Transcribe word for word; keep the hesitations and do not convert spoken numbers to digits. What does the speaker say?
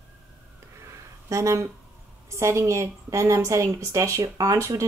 Then I'm setting it, then I'm setting the pistachio onto the